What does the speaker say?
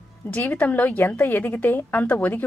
జీవితంలో ఎంత ఎదిగితే అంత ఒదిగి.